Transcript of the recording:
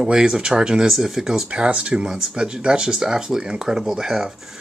Ways of charging this if it goes past 2 months, but that's just absolutely incredible to have.